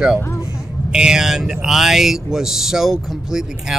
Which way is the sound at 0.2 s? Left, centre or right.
Left.